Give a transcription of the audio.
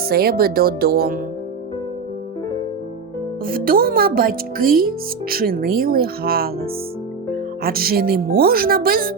Себе додому. Вдома батьки зчинили галас. Адже не можна без